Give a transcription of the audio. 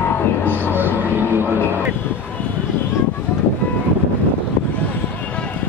Yes.